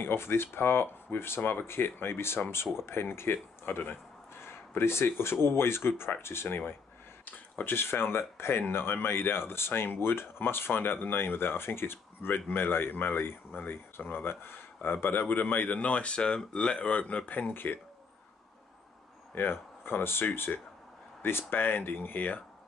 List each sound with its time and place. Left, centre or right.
0.0 s speech: left
17.3 s speech: left
19.5 s speech: left